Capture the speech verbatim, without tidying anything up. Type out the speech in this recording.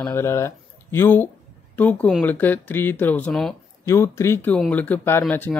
அதில் யூ டூக்கு உங்களுக்கு த்ரீ தௌசண்டும், யூ த்ரீக்கு உங்களுக்கு பேர் மேட்சிங்.